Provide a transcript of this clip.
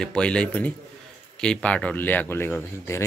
पहिल्यै पनि केही पार्टहरू ल्याएकोले गर्दाखेरि धेरै।